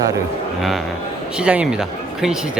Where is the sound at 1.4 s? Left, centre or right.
Centre.